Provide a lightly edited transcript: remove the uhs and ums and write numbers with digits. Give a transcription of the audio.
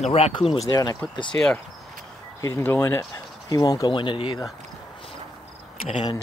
The raccoon was there and I put this here. He didn't go in it. He won't go in it either. And